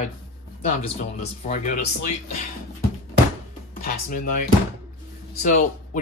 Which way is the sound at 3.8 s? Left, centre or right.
Left.